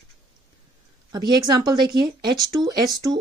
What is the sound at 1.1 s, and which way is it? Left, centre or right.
Speech, centre.